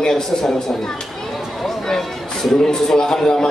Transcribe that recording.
Pamiarsa sareng sami. Sadurung sesolahan drama.